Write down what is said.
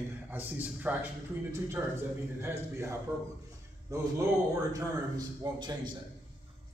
I see subtraction between the two terms. That means it has to be a hyperbola. Those lower order terms won't change that.